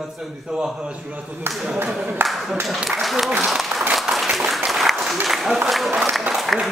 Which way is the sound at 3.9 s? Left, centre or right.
Centre.